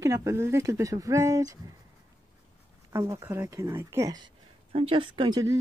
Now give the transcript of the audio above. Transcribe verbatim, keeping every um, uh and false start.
Picking up a little bit of red, and what colour can I get? So I'm just going to